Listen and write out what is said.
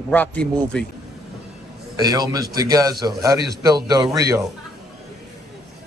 Rocky movie. Hey, yo, Mr. Gazzo, how do you spell Del Rio?